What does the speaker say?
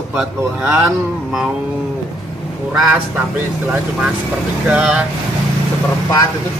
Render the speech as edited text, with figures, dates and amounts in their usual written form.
Sobat Lohan mau kuras tapi istilahnya cuma sepertiga, seperempat itu.